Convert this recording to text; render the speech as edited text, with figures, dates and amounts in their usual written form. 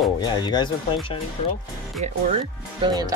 Oh, yeah, have you guys been playing Shining Pearl? Yeah, or Brilliant.